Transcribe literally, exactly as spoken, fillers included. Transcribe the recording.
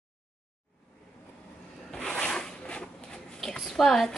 Guess what?